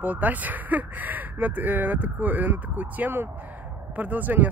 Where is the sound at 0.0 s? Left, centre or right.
Right.